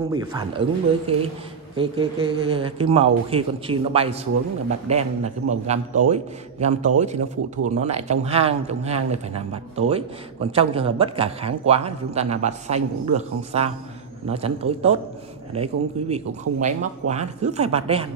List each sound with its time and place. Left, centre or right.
0.1 s a man's voice: centre